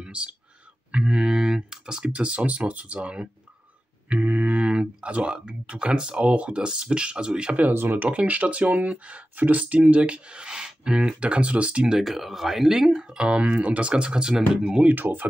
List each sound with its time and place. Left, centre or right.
0.0 s speech: right
2.1 s speech: right
7.7 s speech: right
8.1 s speech: right
9.3 s speech: right
12.0 s speech: centre; by 14.9 s right
14.9 s speech: right